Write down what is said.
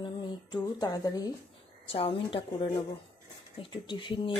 আমি একটু তাড়াতাড়ি চাউমিনটা করে নেব, একটু টিফিন নিয়ে।